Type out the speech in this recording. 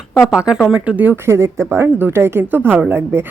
বা পাকা টমেটো দিয়েও খেয়ে দেখতে পারেন, দুটাই কিন্তু ভালো লাগবে।